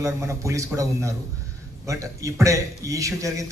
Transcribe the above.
మన పోలీస్ కూడా ఉన్నారు. బట్ ఇప్పుడే ఈ ఇష్యూ జరిగిన.